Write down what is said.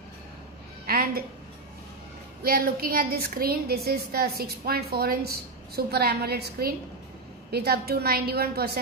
And we are looking at this screen. This is the 6.4 inch Super AMOLED screen with up to 91%